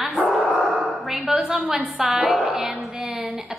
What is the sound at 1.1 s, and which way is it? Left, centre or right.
A woman's voice, centre.